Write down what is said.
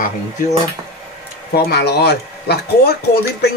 紅椒啦，放埋落去。嗱，過一過啲冰。